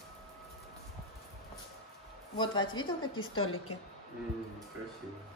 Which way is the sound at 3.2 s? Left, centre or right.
Left.